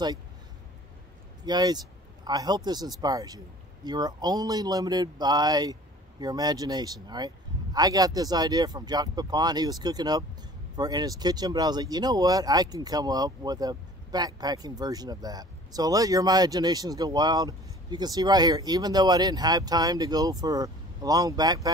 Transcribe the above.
Like, guys, I hope this inspires you. You are only limited by your imagination, all right? I got this idea from Jacques Pepin. He was cooking up for in his kitchen, but I was like, you know what? I can come up with a backpacking version of that. So let your imaginations go wild. You can see right here, even though I didn't have time to go for a long backpack